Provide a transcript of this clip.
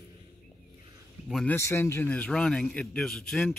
When this engine is running, it does its